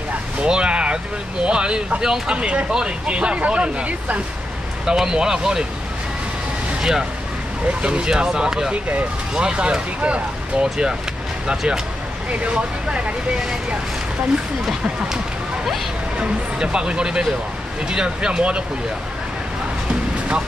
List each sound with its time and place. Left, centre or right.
0.4 s vehicle: centre
1.4 s speech: centre
2.3 s speech: right
6.8 s speech: centre
7.6 s speech: right
12.3 s speech: right
16.2 s speech: centre